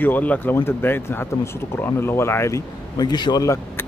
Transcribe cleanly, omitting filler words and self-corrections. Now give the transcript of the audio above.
يقول لك لو انت اتضايقت حتى من صوت القرآن اللي هو العالي، ما يجيش يقول لك.